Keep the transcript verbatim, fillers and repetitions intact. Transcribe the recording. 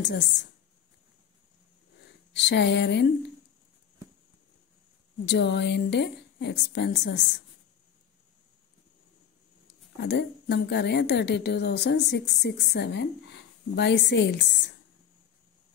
Share in joint expenses അത് നമുക്കറിയാം thirty two thousand six six seven by sales.